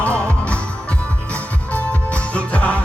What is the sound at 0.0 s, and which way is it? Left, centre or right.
Music, left.